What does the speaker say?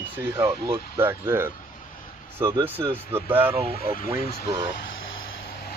See how it looked back then. So this is the Battle of Waynesboro.